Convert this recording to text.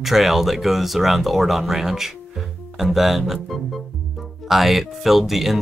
trail that goes around the Ordon Ranch, and then I filled the